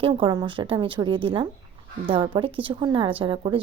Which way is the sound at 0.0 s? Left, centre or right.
Centre.